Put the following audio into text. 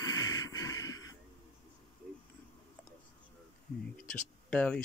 You can just barely